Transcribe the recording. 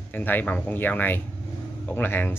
Nên thay bằng một con dao này, cũng là hàng.